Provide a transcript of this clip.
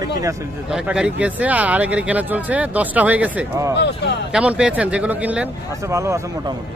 এক গাড়ি গেছে আর আরেক গাড়ি কেনা চলছে, 10টা হয়ে গেছে। কেমন পেয়েছেন যেগুলো কিনলেন? আছে ভালো আছে মোটামুটি।